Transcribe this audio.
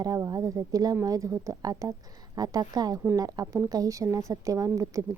वाहत असत. तिला माहीत होतं आता काय होणार. आपण काही क्षणात सत्यवान मृत्युमुखी.